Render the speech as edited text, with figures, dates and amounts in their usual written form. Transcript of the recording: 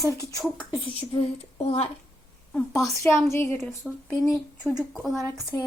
Tabii ki çok üzücü bir olay. Basri amcayı görüyorsunuz. Beni çocuk olarak.